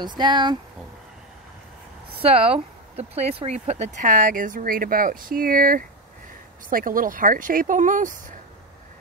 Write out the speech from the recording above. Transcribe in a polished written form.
Goes down. So the place where you put the tag is right about here. Just like a little heart shape almost.